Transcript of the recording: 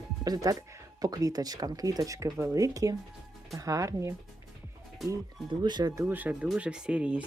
Результат по квіточкам. Квіточки великі, гарні і дуже-дуже-дуже всі різні.